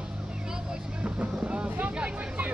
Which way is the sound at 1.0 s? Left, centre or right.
Right.